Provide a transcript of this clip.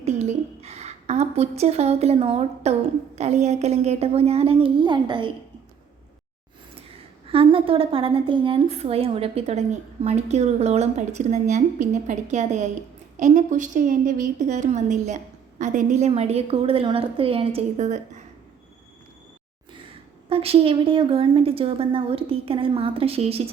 കിട്ടിയില്ലേ? ആ പുച്ഛഭാവത്തിലെ നോട്ടവും കളിയാക്കലും കേട്ടപ്പോൾ ഞാനങ്ങ് ഇല്ലാണ്ടായി. അന്നത്തോടെ പഠനത്തിൽ ഞാൻ സ്വയം ഉഴപ്പി തുടങ്ങി. മണിക്കൂറുകളോളം പഠിച്ചിരുന്ന ഞാൻ പിന്നെ പഠിക്കാതെയായി. എന്നെ പുഷ് ചെയ്യാൻ എന്റെ വീട്ടുകാരും വന്നില്ല. അതെന്നിലെ മടിയെ കൂടുതൽ ഉണർത്തുകയാണ് ചെയ്തത്. പക്ഷേ എവിടെയോ ഗവൺമെൻറ് ജോബെന്ന ഒരു തീക്കനൽ മാത്രം ശേഷിച്ച.